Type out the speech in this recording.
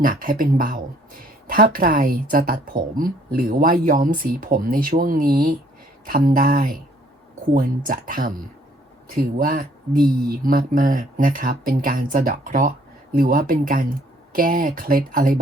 หนักให้เป็นเบา ถ้าใครจะตัดผมหรือว่าย้อมสีผมในช่วงนี้ทำได้ ควรจะทำ ถือว่าดีมากๆนะครับ เป็นการสะเดาะเคราะห์หรือว่าเป็นการแก้เคล็ดอะไร